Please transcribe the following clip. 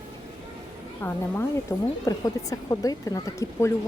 А немає, тому приходиться ходити на такі полювання.